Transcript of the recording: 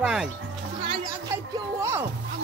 ស្វាយ ស្វាយអត់ទៅជួ។